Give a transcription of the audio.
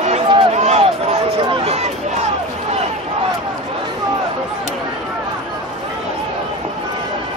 В принципе, нормально, хорошо желудок.